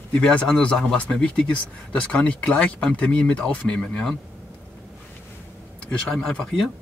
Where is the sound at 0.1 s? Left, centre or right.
Centre.